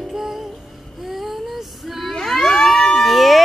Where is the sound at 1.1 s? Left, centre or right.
Centre.